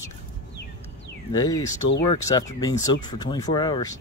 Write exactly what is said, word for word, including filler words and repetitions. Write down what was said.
They still works after being soaked for twenty-four hours.